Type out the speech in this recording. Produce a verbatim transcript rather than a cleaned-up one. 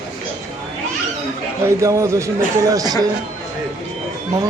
এই যে আমার জসিম ভাই চলে আসছে। মামা।